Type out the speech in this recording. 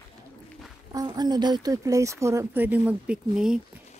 Ang ano daw ito, place for pwedeng mag-picnic.